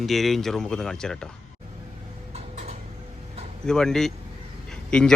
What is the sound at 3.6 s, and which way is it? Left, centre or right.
Speech, centre.